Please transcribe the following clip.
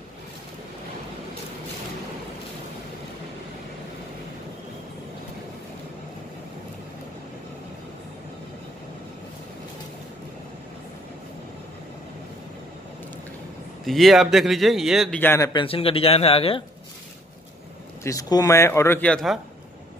तो ये आप देख लीजिए, ये डिज़ाइन है, पेंसिल का डिज़ाइन है आगे। तो इसको मैं ऑर्डर किया था।